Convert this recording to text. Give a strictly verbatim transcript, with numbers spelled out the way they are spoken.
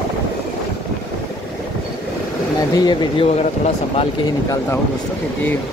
मैं भी ये वीडियो वगैरह थोड़ा संभाल के ही निकालता हूँ दोस्तों, क्योंकि।